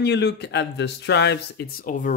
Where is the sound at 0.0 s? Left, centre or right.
Left.